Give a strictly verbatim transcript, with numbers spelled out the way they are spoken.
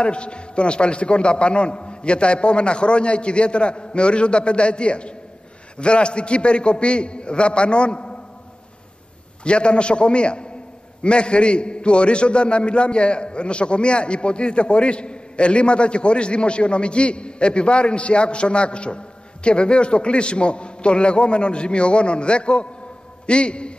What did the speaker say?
Των ασφαλιστικών δαπανών για τα επόμενα χρόνια και ιδιαίτερα με ορίζοντα πενταετίας. Δραστική περικοπή δαπανών για τα νοσοκομεία. Μέχρι του ορίζοντα να μιλάμε για νοσοκομεία υποτίθεται χωρίς ελλείμματα και χωρίς δημοσιονομική επιβάρυνση άκουσον άκουσον. Και βεβαίως το κλείσιμο των λεγόμενων ζημιογόνων ΔΕΚΟ ή